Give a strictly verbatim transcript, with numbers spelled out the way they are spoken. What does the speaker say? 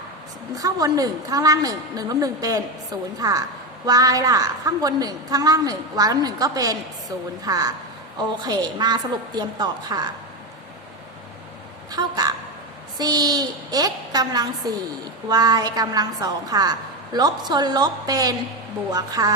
ข้างบน หนึ่ง ข้างล่าง หนึ่ง หนึ่งลบหนึ่งเป็น ศูนย์ ค่ะ y ล่ะ ข้างบน หนึ่ง ข้างล่าง หนึ่ง y ลบหนึ่งก็เป็น ศูนย์ ค่ะ โอเค มาสรุปเตรียมตอบค่ะ เท่ากับ สี่ x กำลัง สี่ y กำลัง สอง ค่ะ ลบชนลบเป็นบวกค่ะ